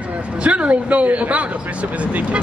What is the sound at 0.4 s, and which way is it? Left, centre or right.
A man's voice, right.